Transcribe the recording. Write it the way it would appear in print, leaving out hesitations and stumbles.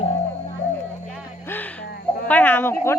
ค่อยหาหมองกด